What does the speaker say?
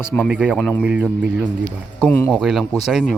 Mamigay ako ng milyon-milyon, di ba? Kung okay lang po sa inyo.